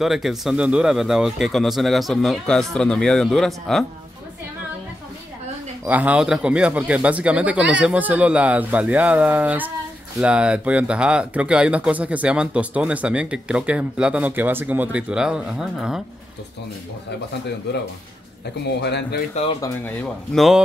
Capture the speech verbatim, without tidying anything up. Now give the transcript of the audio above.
Que son de Honduras, ¿verdad? O que conocen la gastronomía de Honduras. ¿Ah? ¿Cómo se llama la otra comida? ¿A dónde? Ajá, otras comidas, porque básicamente conocemos solo las baleadas, la, el pollo en tajada. Creo que hay unas cosas que se llaman tostones también, que creo que es un plátano que va así como triturado. Ajá, ajá. Tostones, vos sabes bastante de Honduras, vos. Es como era entrevistador también ahí, va. No.